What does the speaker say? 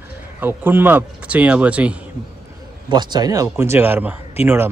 अब कुनमा चाहिँ अब चाहिँ बस्छ होइन, अब कुन चाहिँ घरमा, तिनवटामा।